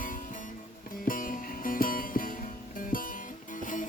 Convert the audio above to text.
(no speech)